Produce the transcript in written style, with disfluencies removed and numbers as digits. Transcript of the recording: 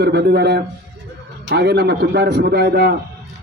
ಬಂದಿದ್ದಾರೆ. ಹಾಗೆ ನಮ್ಮ ಕುಂಬಾರ ಸಮುದಾಯದ.